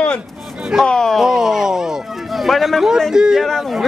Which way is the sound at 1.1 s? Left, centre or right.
Centre.